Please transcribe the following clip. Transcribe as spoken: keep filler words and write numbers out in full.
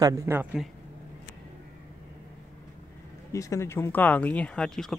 कर देना आपने। इसके अंदर झुमका आ गई है, हर चीज़ को।